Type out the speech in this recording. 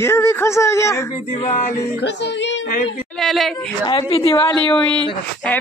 ये भी खुश हो गया। हैप्पी दिवाली। खुश हो गया। ले ले, हैप्पी दिवाली हुई।